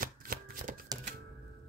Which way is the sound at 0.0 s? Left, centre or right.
Right.